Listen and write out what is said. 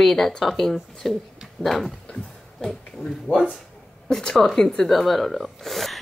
Read that talking to them. Like Read what? Talking to them, I don't know.